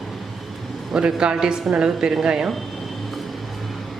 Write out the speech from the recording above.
ஒரு 1/4 டீஸ்பூன் அளவு பெருங்காயம்.